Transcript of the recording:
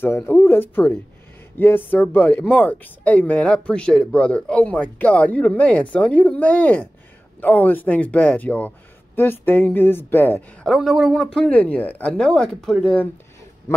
Son. Ooh, that's pretty. Yes, sir, buddy. Marks. Hey, man, I appreciate it, brother. Oh, my God. You the man, son. You the man. Oh, this thing's bad, y'all. This thing is bad. I don't know what I want to put it in yet. I know I could put it in my